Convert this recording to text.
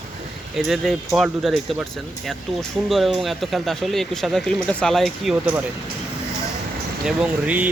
এই যে ফল দুটা দেখতে পাচ্ছেন, এত সুন্দর এবং এত খেলতে, আসলে 21,000 কিলোমিটার চালায় কি হতে পারে। এবং।